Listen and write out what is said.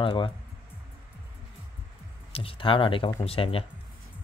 Rồi các bác. Em sẽ tháo ra để các bác cùng xem nha.